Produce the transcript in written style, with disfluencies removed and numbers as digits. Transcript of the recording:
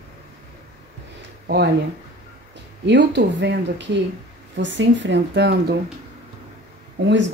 Olha, eu tô vendo aqui você enfrentando um